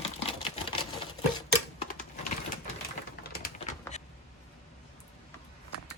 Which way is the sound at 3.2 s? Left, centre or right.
Left.